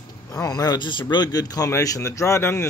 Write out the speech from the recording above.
I don't know, it's just a really good combination. The dried onion